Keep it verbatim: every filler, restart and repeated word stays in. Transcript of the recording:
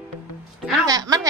มันก็มันก็